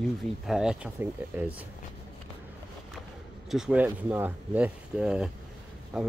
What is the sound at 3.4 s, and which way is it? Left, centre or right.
Speech, centre.